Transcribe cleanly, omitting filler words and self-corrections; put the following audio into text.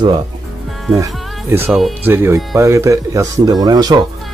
はね、餌を、ゼリーをいっぱいあげて休んでもらいましょう。